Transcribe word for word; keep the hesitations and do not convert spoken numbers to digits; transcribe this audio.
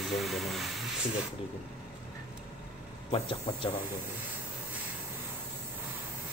이 정도는 틀려 그리고 반짝반짝하고.